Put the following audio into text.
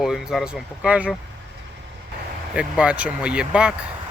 Зараз вам покажу. Як бачимо, є бак.